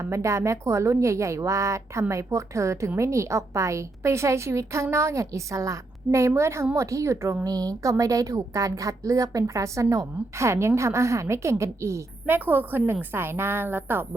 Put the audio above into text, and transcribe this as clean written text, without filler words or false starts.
บรรดาแม่ครัวรุ่นใหญ่ ๆ ว่าทำไมพวกเธอถึงไม่หนีออกไป ไปใช้ชีวิตข้างนอกอย่างอิสระ ในเมื่อทั้งหมดที่อยู่ตรงนี้ก็ไม่ได้ถูกการคัดเลือกเป็นพระสนม แถมยังทำอาหารไม่เก่งกันอีก แม่ครัวคนหนึ่งส่ายหน้าแล้วตอบ